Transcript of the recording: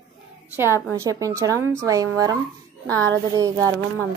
శపించడం, స్వయంవరం, నారదుడి గర్వం.